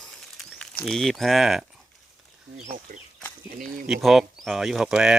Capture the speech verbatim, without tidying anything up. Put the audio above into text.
ยี่ยี่ห้า ยี่หกอันนี้ ยี่หกอ๋อยี่หกแล้ว